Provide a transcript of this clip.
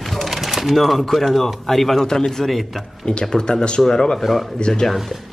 No, ancora no, arrivano tra mezz'oretta. Minchia, portare da sola la roba però è disagiante.